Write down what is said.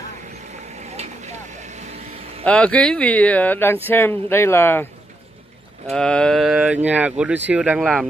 Quý vị đang xem đây là nhà của Đư Siêu đang làm.